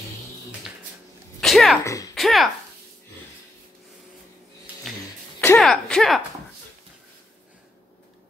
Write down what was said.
Kør, kør. Kør, kør.